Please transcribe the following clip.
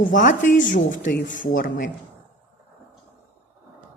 Жовтої форми.